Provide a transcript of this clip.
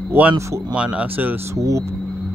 One Foot Man a sell soup.